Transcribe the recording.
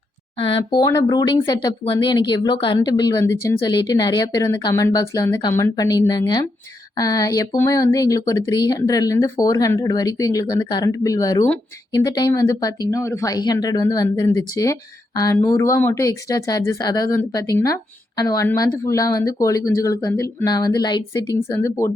போன ப்ரூடிங் செட்டப் வந்து எனக்கு எவ்வளோ கரண்ட் பில் வந்துச்சுன்னு சொல்லிட்டு நிறையா பேர் வந்து கமெண்ட் பாக்ஸில் வந்து கமெண்ட் பண்ணியிருந்தாங்க. எப்போவுமே வந்து எங்களுக்கு ஒரு 300லேருந்து 400 வரைக்கும் எங்களுக்கு வந்து கரண்ட் பில் வரும். இந்த டைம் வந்து பார்த்திங்கன்னா ஒரு 500 வந்து வந்துருந்துச்சு. 100 ரூவா மட்டும் எக்ஸ்ட்ரா சார்ஜஸ். அதாவது வந்து பார்த்திங்கன்னா அந்த 1 மந்த் ஃபுல்லாக வந்து கோழி குஞ்சுகளுக்கு வந்து நான் வந்து லைட் செட்டிங்ஸ் வந்து போட்டு.